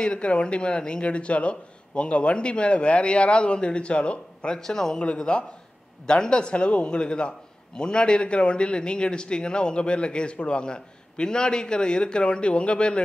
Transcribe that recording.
இருக்கிற வண்டி மேலே நீங்கள் இடித்தாலோ, உங்கள் வண்டி மேலே வேறு யாராவது வந்து இடித்தாலோ பிரச்சனை உங்களுக்கு தான், தண்ட செலவு உங்களுக்கு தான். முன்னாடி இருக்கிற வண்டியில் நீங்கள் இடிச்சிட்டிங்கன்னா உங்கள் பேரில் கேஸ் போடுவாங்க. பின்னாடி இருக்கிற வண்டி உங்கள் பேரில்.